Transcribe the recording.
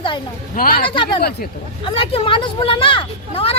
যায় না। কেন যাবে না? আমরা কি মানুষ বলে না? না ওরা।